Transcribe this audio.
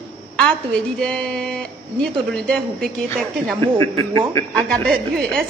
Atwĩrire niĩ tondũ nĩ ndehumbĩkĩte kĩnyamũ ũguo, anga ndiũĩ.